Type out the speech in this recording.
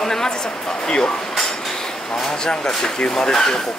ごめん、混ぜちゃった。いいよ。麻雀が激うまですよ、こ。